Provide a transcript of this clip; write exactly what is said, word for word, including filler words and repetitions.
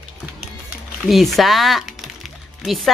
Bisa. Bisa.